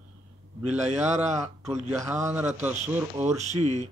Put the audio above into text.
بې له یاره ټول جهان راته سور اور شي.